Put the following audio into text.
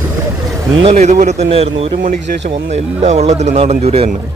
ഇന്നലെ ഇതുപോലെ തന്നെയായിരുന്നു. 1 മണിക്ക് ശേഷം വന്ന എല്ലാ വള്ളത്തിലും നാടൻ ചൂര തന്നെ.